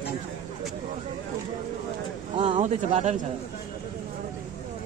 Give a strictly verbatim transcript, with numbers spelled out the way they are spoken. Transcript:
अँ आउँदैछ, बाटोमै छ।